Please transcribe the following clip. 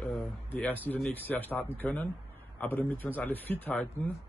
wir erst wieder nächstes Jahr starten können. Aber damit wir uns alle fit halten,